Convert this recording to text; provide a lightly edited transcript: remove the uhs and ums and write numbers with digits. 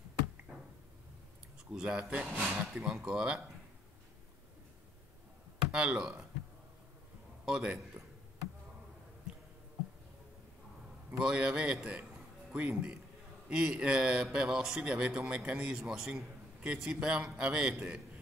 Scusate un attimo ancora. Allora, ho detto, voi avete quindi i perossidi, avete un meccanismo che avete.